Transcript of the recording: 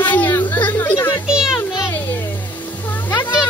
这个是第二名。那这。